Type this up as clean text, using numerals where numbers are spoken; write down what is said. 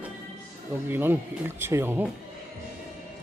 여기는 일체형.